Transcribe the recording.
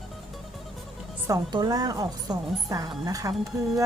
2 ตัวล่างออก 2 3 นะคะเพื่